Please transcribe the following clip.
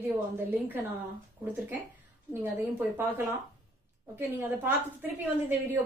Video அந்த லிங்கை நான் கொடுத்துருக்கேன், நீங்க அதையும் போய் பார்க்கலாம். ஓகே, நீங்க அதை பார்த்துட்டு திருப்பி வந்து இந்த வீடியோ.